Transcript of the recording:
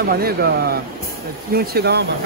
把那个用气缸把。